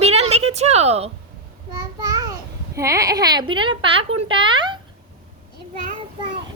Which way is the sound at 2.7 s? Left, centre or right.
Centre.